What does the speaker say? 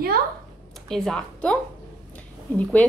Esatto. Quindi questo.